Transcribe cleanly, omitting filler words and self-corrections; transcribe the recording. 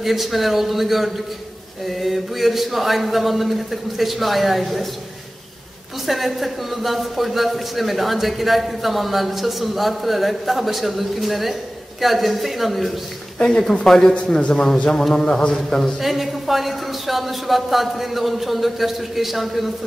Gelişmeler olduğunu gördük. Bu yarışma aynı zamanda milli takım seçme ayağıydı. Bu sene takımımızdan sporcular seçilemedi ancak ileriki zamanlarda çalışmamızı artırarak daha başarılı günlere geleceğimize inanıyoruz. En yakın faaliyet ne zaman hocam? Onun da hazırlıklarınız. En yakın faaliyetimiz şu anda Şubat tatilinde 13-14 yaş Türkiye Şampiyonası.